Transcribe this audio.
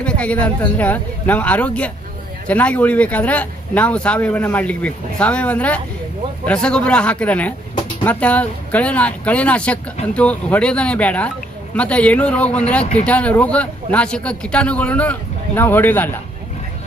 ಬೇಕಾಗಿದೆ ಅಂತಂದ್ರೆ ನಾವು ಆರೋಗ್ಯ ಚೆನ್ನಾಗಿ ಉಳಿಬೇಕಾದ್ರೆ ನಾವು ಸಾವಯವನ ಮಾಡ್ಲಿಕ್ಕೆ ಬೇಕು. ಸಾವಯವ ಅಂದರೆ ರಸಗೊಬ್ಬರ ಹಾಕದಾನೆ, ಮತ್ತು ಕಳೆನಾಶಕ ಅಂತೂ ಹೊಡೆಯೋದನೇ ಬೇಡ. ಮತ್ತು ಏನೂ ರೋಗ ಬಂದರೆ ರೋಗ ನಾಶಕ ಕೀಟಾಣುಗಳನ್ನು ನಾವು ಹೊಡೆಯೋದಲ್ಲ.